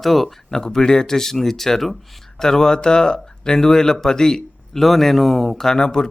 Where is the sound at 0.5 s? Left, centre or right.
Centre.